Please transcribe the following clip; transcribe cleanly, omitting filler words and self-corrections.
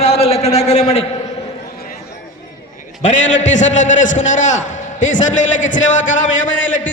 లెక్క దాకలేమని. బనియన్లు టీ షర్ట్లు అందరూ వేసుకున్నారా? టీ షర్ట్లు వీళ్ళకి ఇచ్చినవా కలాం ఏమైనా? వీళ్ళకి.